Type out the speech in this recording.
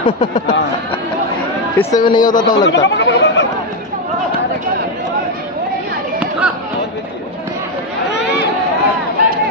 इससे भी नहीं होता तब लगता।